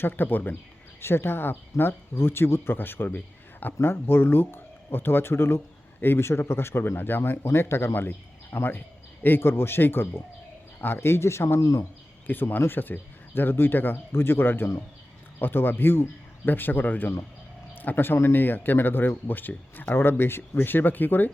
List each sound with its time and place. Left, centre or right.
0.0 s speech: left
3.2 s a sound: left
3.8 s speech: left
11.6 s speech: left
12.3 s speech: left